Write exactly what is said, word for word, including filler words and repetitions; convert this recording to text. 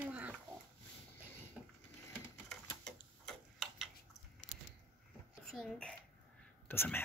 Apple. I think. Doesn't matter.